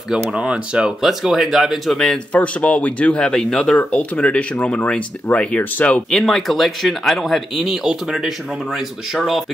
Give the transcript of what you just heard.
Going on. So let's go ahead and dive into it, man. First of all, we do have another Ultimate Edition Roman Reigns right here. So in my collection, I don't have any Ultimate Edition Roman Reigns with a shirt off.